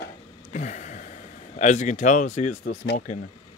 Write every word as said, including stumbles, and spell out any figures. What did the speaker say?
As you can tell, see, it's still smoking.